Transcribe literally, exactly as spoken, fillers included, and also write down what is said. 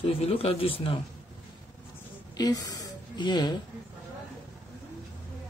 So if you look at this now, if here.